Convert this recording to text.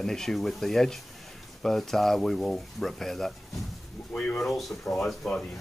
An issue with the edge, but we will repair that. Were you at all surprised by the